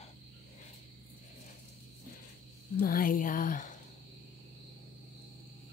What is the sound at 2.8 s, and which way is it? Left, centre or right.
Speech, left.